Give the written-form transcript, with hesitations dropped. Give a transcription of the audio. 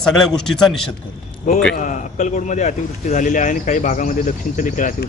सगळ्या गोष्टीचा निषेध करतो. भाऊ, अक्कलकोटमध्ये अतिवृष्टी झालेली आहे आणि काही भागामध्ये दक्षिणच्या देखील अतिवृष्टी.